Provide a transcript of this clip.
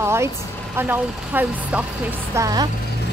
An old post office there.